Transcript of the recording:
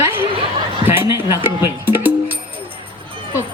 काय नाही, लाख रुपये.